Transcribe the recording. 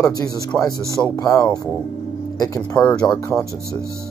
Of Jesus Christ is so powerful, it can purge our consciences.